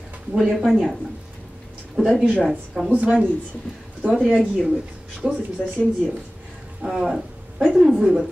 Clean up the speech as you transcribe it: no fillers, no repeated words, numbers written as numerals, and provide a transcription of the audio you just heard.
Более понятно, куда бежать, кому звонить, кто отреагирует, что с этим совсем делать. Поэтому вывод.